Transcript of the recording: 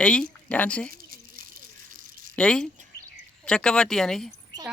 ఎయ్యి డాన్స్ ఎయ్యి, చక్కపతి అని.